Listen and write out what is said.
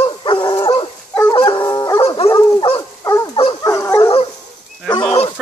Them old